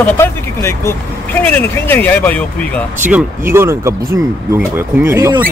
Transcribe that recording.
빨 수 있게끔 돼 있고 평면에는 굉장히 얇아요, 부위가. 지금 이거는 그러니까 무슨 용인 거예요? 곡류리요? 곡류리.